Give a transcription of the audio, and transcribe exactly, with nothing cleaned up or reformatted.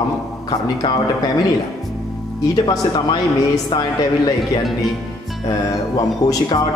කර්ණිකාවට පැමිණිලා ඊට පස්සේ තමයි මේ ස්ථානයට ඇවිල්ලා, ඒ කියන්නේ වම් කෝෂිකාවට.